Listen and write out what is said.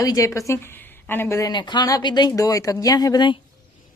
આવી જાય પછી આને બધાને ખાણ આપી દઈ. દોવાય તો ગયા હે બધા.